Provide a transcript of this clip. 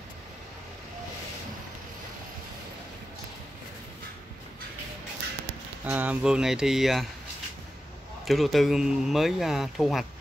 Vườn này thì chủ đầu tư mới thu hoạch.